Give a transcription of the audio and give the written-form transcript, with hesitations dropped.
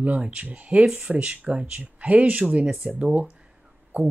Refrescante, rejuvenescedor, com